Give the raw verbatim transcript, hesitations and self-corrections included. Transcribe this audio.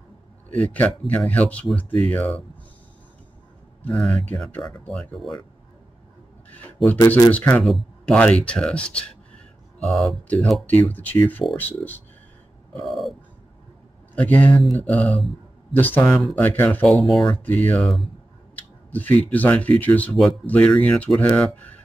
It kind of helps with the, uh, again, I'm drawing a blank of what it was. Basically, it was kind of a body test uh, to help deal with the G forces. Uh, again, um, this time I kind of follow more the, uh, the fe design features of what later units would have.